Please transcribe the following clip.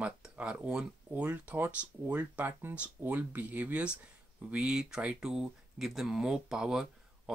Our own old thoughts, old patterns, old behaviors, we try to give them more power.